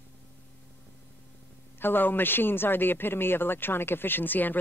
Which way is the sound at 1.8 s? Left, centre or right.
Left.